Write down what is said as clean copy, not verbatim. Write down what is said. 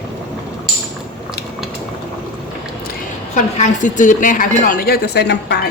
ค่อนข้างสิจืดแน่ค่ะพี่น้องนี่ยายจะใส่น้ำปลา